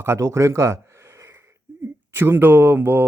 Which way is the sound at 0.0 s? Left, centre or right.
Right.